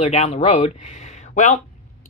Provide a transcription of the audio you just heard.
Down the road. Well,